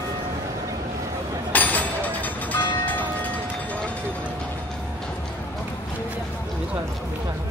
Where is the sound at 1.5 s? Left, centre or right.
Left.